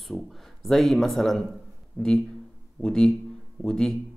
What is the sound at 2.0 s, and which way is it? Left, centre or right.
A man's voice, centre.